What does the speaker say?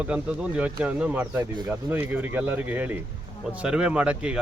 ಅಂತದ್ದು ಒಂದು ಯೋಚನೆಯನ್ನು ಮಾಡ್ತಾ ಇದ್ದೀವಿ ಈಗ. ಅದನ್ನು ಈಗ ಇವರಿಗೆಲ್ಲರಿಗೂ ಹೇಳಿ ಒಂದು ಸರ್ವೆ ಮಾಡೋಕ್ಕೆ ಈಗ.